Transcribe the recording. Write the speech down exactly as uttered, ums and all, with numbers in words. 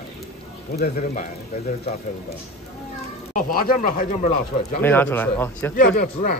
不在这里卖，在这里砸才能到。把花椒面、海椒面拿出来，没拿出来啊，行，你要不要孜然？